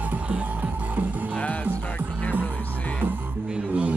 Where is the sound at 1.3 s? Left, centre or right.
Left.